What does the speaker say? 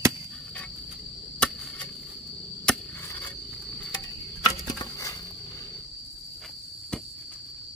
(no speech)